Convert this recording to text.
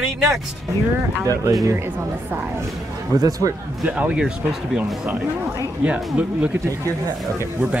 Eat next. Your alligator is on the side. Well, that's where the alligator's supposed to be on the side. No, Yeah, look at your hat. Okay, we're back.